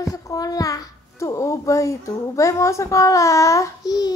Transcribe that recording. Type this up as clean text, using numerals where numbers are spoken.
Sekolah. Tuh Ubay itu, Ubay mau sekolah. Iya.